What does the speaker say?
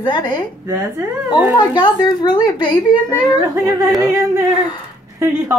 Is that it? That's it. Oh my God, there's really a baby in there? There's really a baby in there. Y'all.